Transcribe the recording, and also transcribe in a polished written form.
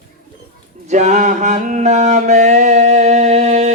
জাহান্নামে।